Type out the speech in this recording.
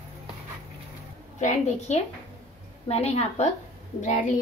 Friend देखिए, मैंने यहाँ पर ब्रेड लिया।